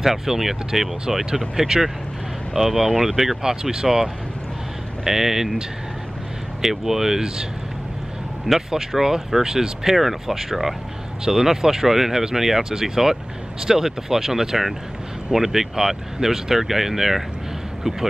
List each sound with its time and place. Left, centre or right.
0.0 s speech: centre
6.6 s speech: centre
8.5 s speech: centre